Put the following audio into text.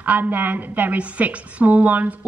And then there is 6 small ones.